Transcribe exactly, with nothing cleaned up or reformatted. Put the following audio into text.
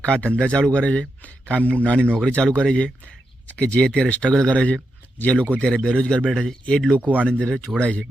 કાં ધંધા ચાલુ કરે છે, કાં નાની નોકરી ચાલુ કરે છે, કે જે અત્યારે સ્ટ્રગલ કરે છે, જે લોકો અત્યારે બેરોજગાર બેઠા છે, એ જ લોકો આની અંદર જોડાય છે.